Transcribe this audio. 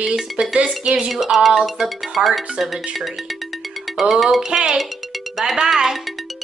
But this gives you all the parts of a tree. Okay, bye-bye.